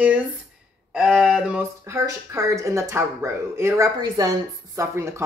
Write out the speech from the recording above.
Is the most harsh card in the tarot. It represents suffering the